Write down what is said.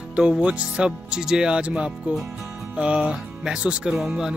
तो वो सब चीज़ें आज मैं आपको महसूस करवाऊंगा।